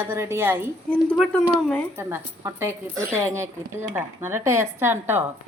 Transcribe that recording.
അത് റെഡിയായി. എന്ത് പെട്ടെന്ന് അമ്മേ? കണ്ട, മുട്ടയൊക്കെ ഇട്ട് തേങ്ങയൊക്കെ ഇട്ട് കണ്ട, നല്ല ടേസ്റ്റാണ് കേട്ടോ.